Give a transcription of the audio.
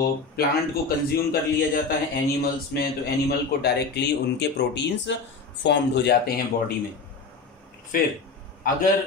Plant को consume कर लिया जाता है एनिमल्स में, तो एनिमल को डायरेक्टली उनके प्रोटीन्स फॉर्म्ड हो जाते हैं बॉडी में। फिर अगर